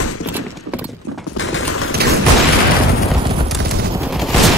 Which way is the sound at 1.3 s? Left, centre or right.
Left.